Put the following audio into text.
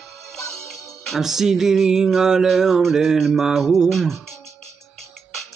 I'm sitting alone in my room.